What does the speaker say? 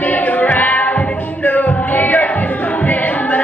Around. The earth is moving, but